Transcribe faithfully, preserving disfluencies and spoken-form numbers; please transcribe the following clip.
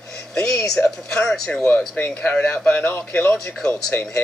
These are preparatory works being carried out by an archaeological team here.